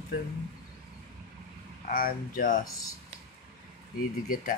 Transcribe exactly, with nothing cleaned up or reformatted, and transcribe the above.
I'm just need to get that.